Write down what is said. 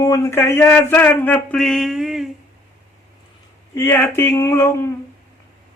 มูลกายาสานงับปลี อย่าทิ้งลง